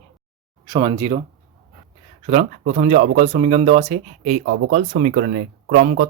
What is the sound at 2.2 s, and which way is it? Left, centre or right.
Speech, right.